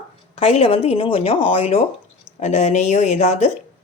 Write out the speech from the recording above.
கையில் வந்து இன்னும் கொஞ்சம் ஆயிலோ அந்த நெய்யோ ஏதாவது.